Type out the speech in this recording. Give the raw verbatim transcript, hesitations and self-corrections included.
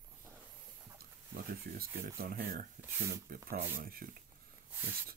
But if you just get it on here, it shouldn't be a problem. You should just